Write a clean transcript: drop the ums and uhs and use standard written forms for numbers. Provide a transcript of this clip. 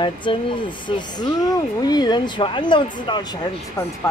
真是15亿人全都知道，全传。